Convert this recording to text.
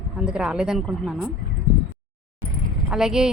అందుకు రాలేదనుకుంటున్నాను. అలాగే.